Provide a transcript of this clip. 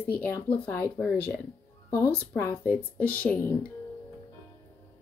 The Amplified Version. False prophets ashamed.